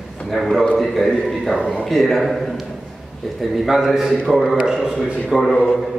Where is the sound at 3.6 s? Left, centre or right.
Centre.